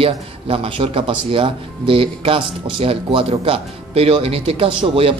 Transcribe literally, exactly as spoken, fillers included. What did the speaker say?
La mayor capacidad de cast, o sea, el cuatro K. Pero en este caso voy a